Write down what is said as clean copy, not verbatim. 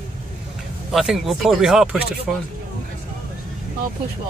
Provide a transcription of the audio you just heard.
I think we'll probably be hard pushed to find. Hard push what?